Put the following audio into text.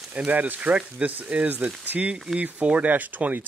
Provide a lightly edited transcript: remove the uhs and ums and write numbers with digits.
And that is correct. This is the TE4-22.